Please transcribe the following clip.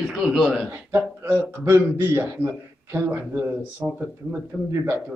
شكون زورها؟ حتى قبل مدية، حنا كان واحد ال centre تما، تم اللي بعثوا.